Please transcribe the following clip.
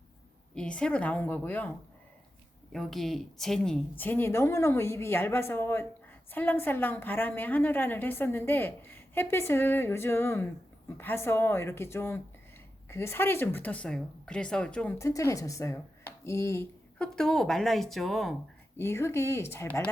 이 새로 나온 거고요. 여기 제니 너무너무 잎이 얇아서 살랑살랑 바람에 하늘하늘 했었는데 햇빛을 요즘 봐서 이렇게 좀 그 살이 좀 붙었어요. 그래서 조금 튼튼해졌어요. 이 흙도 말라 있죠. 이 흙이 잘 말라.